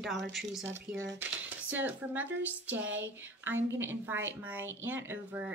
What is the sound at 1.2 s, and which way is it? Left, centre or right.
Speech, centre.